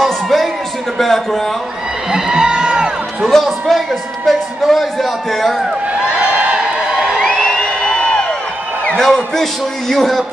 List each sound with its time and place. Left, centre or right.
0.0 s music: centre
0.9 s a man's voice: centre
2.1 s crowd: centre
3.3 s a man's voice: centre
4.3 s music: centre
6.0 s a sound: right
7.1 s music: centre
7.6 s a sound: centre
8.9 s a man's voice: centre